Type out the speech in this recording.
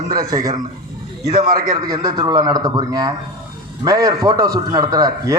சந்திரசேகரன். இதை மறைக்கிறதுக்கு எந்த திருவிழா நடத்த போறீங்க? Mayor photo shoot நடத்துறார்.